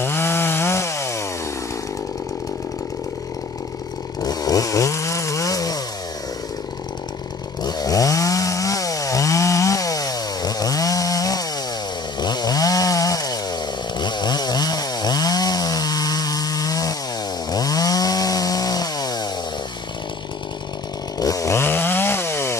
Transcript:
(no speech)